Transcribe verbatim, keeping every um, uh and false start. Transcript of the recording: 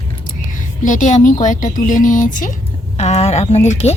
প্লেটে আমি কয়েকটা তুলে নিয়েছি, আর আপনাদেরকে।